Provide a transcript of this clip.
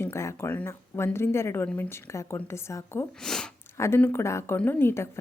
ಮೆಣಸಿನ್ಕಾಯಿ ಹಾಕ್ಕೊಳ್ಳೋಣ. 1ರಿಂದ 2 ಒಣಮೆಣ್ಸಿನ್ಕಾಯಿ ಹಾಕ್ಕೊಂಡ್ರೆ ಸಾಕು. ಅದನ್ನು ಕೂಡ ಹಾಕ್ಕೊಂಡು ನೀಟಾಗಿ.